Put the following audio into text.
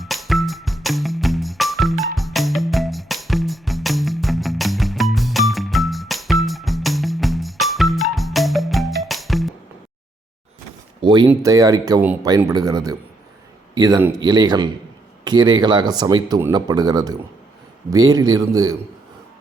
Wine தயாரிக்கவும் பயன்படுகிறது. இதன் இலைகள் கீரைகளாக சமைத்து உண்ணப்படுகிறது. வேரிலிருந்து.